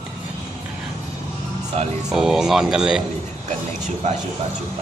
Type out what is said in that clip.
Sorry. โอ้งอนกันเลย กันเล็กชูปาชูปาชูปา.